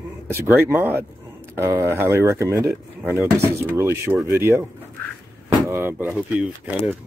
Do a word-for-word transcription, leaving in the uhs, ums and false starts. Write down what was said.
It's a great mod. Uh, I highly recommend it. I know this is a really short video, uh, but I hope you've kind of